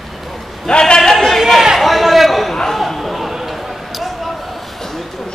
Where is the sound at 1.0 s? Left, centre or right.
Centre.